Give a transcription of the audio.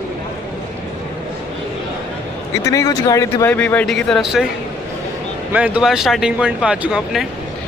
इतनी कुछ गाड़ी थी भाई BYD की तरफ से। मैं दोबारा स्टार्टिंग पॉइंट पर आ चुका हूँ अपने।